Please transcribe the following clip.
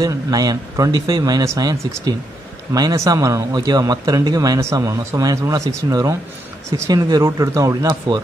9, 25 minus 9 16. மைனஸாக பண்ணணும், ஓகேவா? மற்ற ரெண்டுக்குமே மைனஸாக பண்ணணும். ஸோ மைனஸ் பண்ணால் 16 வரும். 16க்கு ரூட் எடுத்தோம் அப்படின்னா 4.